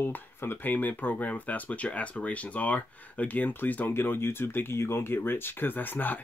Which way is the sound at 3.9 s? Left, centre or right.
Left.